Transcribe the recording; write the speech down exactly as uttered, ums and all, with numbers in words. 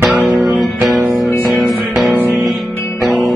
Mind your own business, yes, and you see. All.